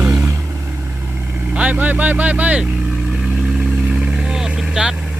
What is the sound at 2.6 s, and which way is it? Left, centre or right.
Vehicle, centre.